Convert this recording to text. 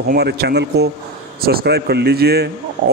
हमारे चैनल को सब्सक्राइब कर लीजिए।